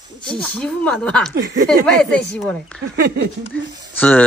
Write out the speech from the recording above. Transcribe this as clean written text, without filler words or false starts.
娶媳妇嘛，对吧？外甥媳妇嘞。是。